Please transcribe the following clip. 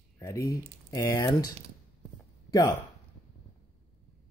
Ready, and go.